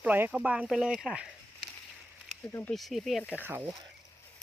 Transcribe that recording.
ปล่อยให้เขาบานไปเลยค่ะ ไม่ต้องไปซีเรียสกับเขา